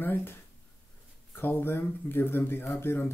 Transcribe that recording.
Night. Call them, give them the update on